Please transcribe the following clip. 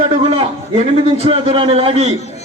అడుగుల 8 ఇంచుల దూరాన్ని లాగి.